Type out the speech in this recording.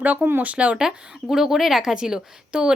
রকম মশলা ওটা গুঁড়ো করে রাখা ছিল। তো।